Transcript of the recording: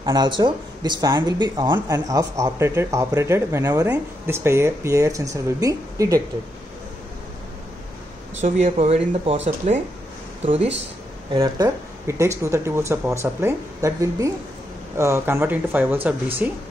And also this fan will be on and off operated whenever this PIR sensor will be detected. So we are providing the power supply through this adapter. It takes 230 volts of power supply that will be converted into 5 volts of DC.